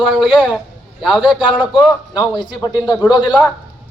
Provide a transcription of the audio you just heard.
ಯಾವುದೇ ಕಾರಣಕ್ಕೂ ನಾವು SC ಪಟ್ಟಿಯಿಂದ ಬಿಡೋದಿಲ್ಲ.